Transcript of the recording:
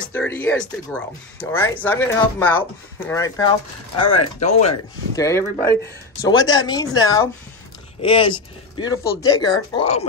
30 years to grow. All right, so I'm going to help him out. All right, pal. All right, don't worry. Okay, everybody. So what that means now is beautiful digger. Oh,